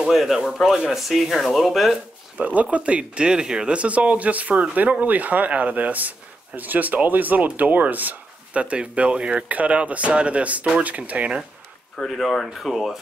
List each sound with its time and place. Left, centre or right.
0.0 s speech: centre
2.3 s speech: right
8.6 s speech: right
12.0 s speech: centre